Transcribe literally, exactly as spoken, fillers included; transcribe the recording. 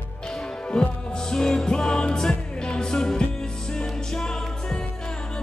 Love supplanted and so disenchanted.